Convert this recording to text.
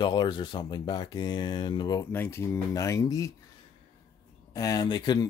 Or something back in about 1990, and they couldn't